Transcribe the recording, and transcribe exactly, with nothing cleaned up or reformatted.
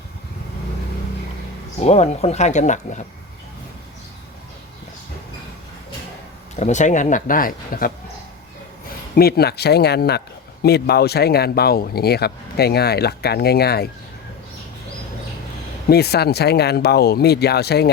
ผมว่ามันค่อนข้างจะหนักนะครับ แต่มันใช้งานหนักได้นะครับ มีดหนักใช้งานหนัก มีดเบาใช้งานเบาอย่างนี้ครับ ง่ายๆ หลักการง่าย ๆ มีดสั้นใช้งานเบา มีดยาวใช้งาน